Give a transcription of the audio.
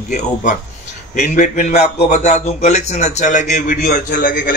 के ऊपर। In between मैं आपको बता दूं, कलेक्शन अच्छा लगे, वीडियो अच्छा लगे।